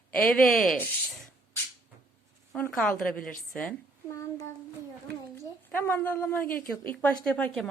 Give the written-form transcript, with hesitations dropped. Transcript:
Evet. Onu kaldırabilirsin. Mandallıyorum önce. Tam mandallamaya gerek yok. İlk başta yaparken.